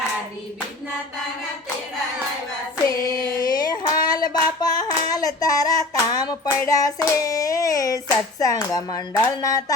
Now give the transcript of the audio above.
આડી બીજના તારા તેડા આવ્યા છે. હાલ બાપા હાલ, તારા કામ પડ્યા છે, સત્સંગ મંડળના.